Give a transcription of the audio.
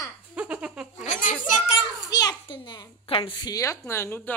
Она вся конфетная. Конфетная, ну да.